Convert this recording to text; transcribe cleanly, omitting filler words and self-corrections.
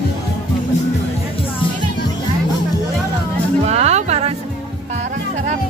Wow, parang sarap.